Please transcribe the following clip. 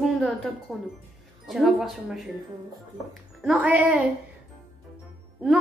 Secondes top chrono. Tu iras voir sur ma chaîne. Non, eh. Non.